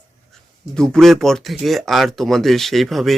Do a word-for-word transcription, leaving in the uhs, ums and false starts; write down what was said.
দুপুরের পর থেকে আর তোমাদের সেইভাবে।